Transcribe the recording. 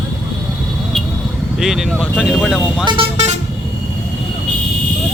ఏ నేను మొత్తం నిలబడలేమమ్మా.